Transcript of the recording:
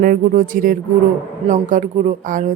গুঁড়ো, জিরের গুঁড়ো, লঙ্কার গুঁড়ো আর।